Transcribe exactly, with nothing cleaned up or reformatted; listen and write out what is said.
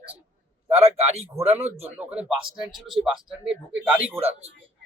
তারা গাড়ি ঘোরানোর জন্য ওখানে বাস স্ট্যান্ড ছিল, সেই বাস স্ট্যান্ডে ঢুকে গাড়ি ঘোরাচ্ছে।